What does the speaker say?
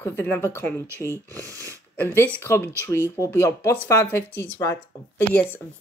With another commentary. And this commentary will be on Bossfan 15's rant on Phineas and